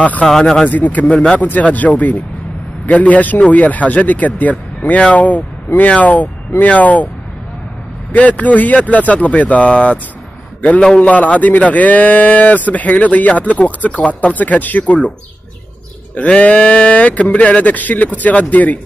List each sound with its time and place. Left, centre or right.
0.3 s speech: centre
0.7 s speech: left
8.1 s speech: left
11.0 s speech: left
16.3 s speech: left